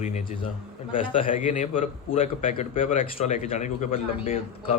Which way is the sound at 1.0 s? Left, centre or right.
Centre.